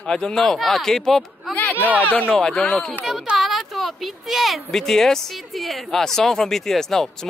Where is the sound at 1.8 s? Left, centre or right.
Right.